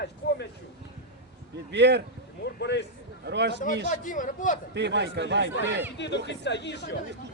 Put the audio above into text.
По м'ячу. Підбір. Тимур, Борис. Хорош, Міш. Дима, работай! Ти, Ванька, Вань, ти. Іди до кінця, їж його.